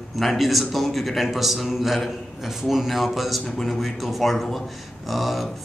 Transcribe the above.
90 दे सकता हूँ क्योंकि 10% फ़ोन है हमारे पास, इसमें कोई ना कोई तो फॉल्ट होगा।